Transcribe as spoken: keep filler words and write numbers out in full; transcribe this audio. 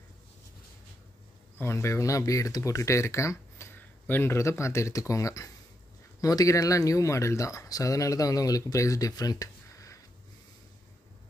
One by ஒன்னாக அப்படியே எடுத்து போட்டுக்கிட்டே இருக்கேன். வேணுன்றதை பார்த்து எடுத்துக்கோங்க. மோத்திகிரன்லாம் நியூ மாடல் தான். ஸோ அதனால தான் வந்து உங்களுக்கு ப்ரைஸ் டிஃப்ரெண்ட்.